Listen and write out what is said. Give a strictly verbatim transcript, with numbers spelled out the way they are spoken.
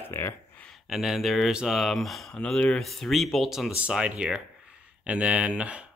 There. And then there's um, another three bolts on the side here. And then